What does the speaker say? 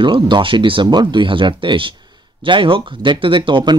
10ই December 2023। যাই হোক, দেখতে দেখতে ওপেন।